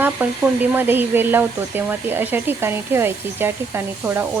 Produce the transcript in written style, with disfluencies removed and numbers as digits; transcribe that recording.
आपण कुंडीमध्ये ही वेल लावतो तेव्हा ती अशा ठिकाणी ठेवायची ज्या ठिकाणी थोडा.